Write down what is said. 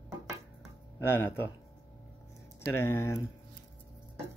Wala na to. Tcharan!